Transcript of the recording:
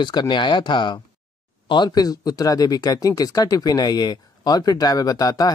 करने आया था। और फिर उत्तरा देवी कहती हैं किसका टिफिन है ये? और फिर ड्राइवर बताता।